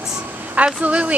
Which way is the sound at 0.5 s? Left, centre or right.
Right.